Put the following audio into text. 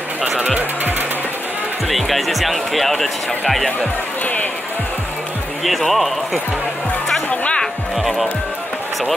大沙乐，这里应该就像 KL 的七条街一样的。耶！你耶什么？赞同啦。哦，什么？